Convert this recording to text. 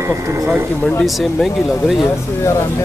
पख्तूनख्वा की मंडी से महंगी लग रही है।